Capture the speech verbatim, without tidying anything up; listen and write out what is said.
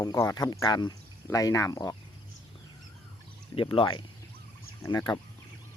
ผมก็ทำการไล่น้ำออก เรียบร้อย นะครับ